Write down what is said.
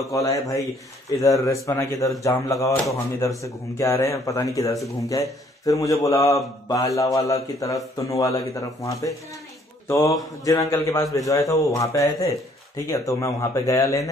Call आया भाई इधर रिस्पना के इधर जाम लगा हुआ, तो हम इधर से घूम के आ रहे हैं, पता नहीं किधर से घूम के आए। फिर मुझे बोला बाला वाला की तरफ, तुन्नू वाला की तरफ वहां पे, तो जिन अंकल के पास भिजवाया था वो वहां पे आए थे, ठीक है। तो मैं वहां पे गया लेने।